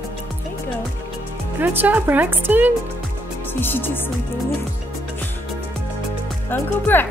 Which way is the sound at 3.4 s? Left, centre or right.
Left.